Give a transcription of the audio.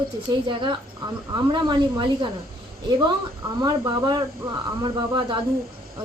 হচ্ছে সেই জায়গা আমরা মালিকানা এবং আমার বাবা দাদু।